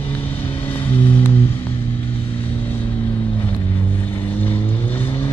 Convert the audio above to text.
(no speech)